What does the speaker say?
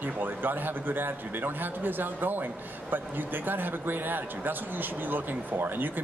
People, they've got to have a good attitude. They don't have to be as outgoing, but they've got to have a great attitude. That's what you should be looking for. And you can